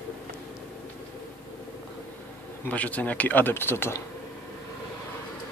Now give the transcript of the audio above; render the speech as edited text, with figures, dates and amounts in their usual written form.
Bože, to je nejaký adept toto.